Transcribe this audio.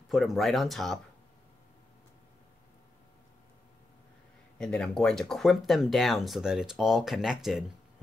Put them right on top. And then I'm going to crimp them down so that it's all connected.